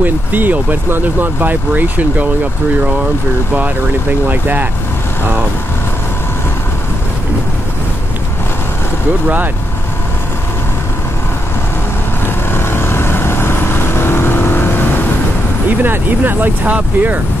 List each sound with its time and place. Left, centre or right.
0.0 s speech: right
4.3 s speech: right
12.4 s vehicle: left
15.8 s speech: right